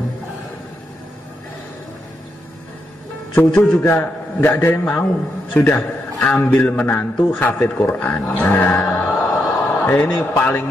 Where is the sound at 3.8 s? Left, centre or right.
Left.